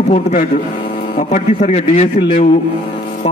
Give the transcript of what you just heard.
Fourth batch అప్పటికి సరిగా డిఎస్సీలు లేవు.